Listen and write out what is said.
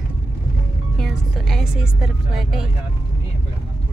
यहाँ से तो ऐसे इस तरफ को है कहीं।